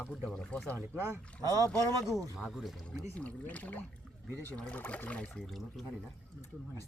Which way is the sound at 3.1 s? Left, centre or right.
Left.